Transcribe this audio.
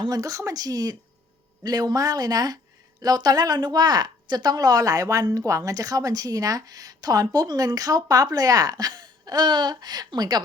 เงินก็เข้าบัญชี เร็วมากเลยนะ เราตอนแรกเรานึกว่าจะต้องรอหลายวันกว่าเงินจะเข้าบัญชีนะ ถอนปุ๊บเงินเข้าปั๊บเลยอะ เออ เหมือนกับ